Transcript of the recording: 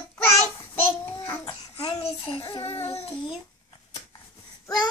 Great big hug and this is with you.